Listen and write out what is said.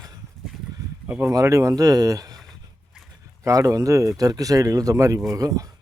அப்புறம் மறுபடியும் வந்து காடு வந்து தெற்கு சைடு இழுத்த மாதிரி போகும்.